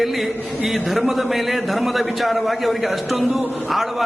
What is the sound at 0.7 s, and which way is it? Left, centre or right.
A man's voice, centre.